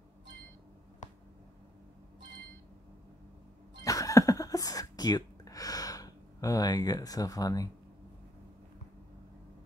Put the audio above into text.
So cute. Oh my god, so funny.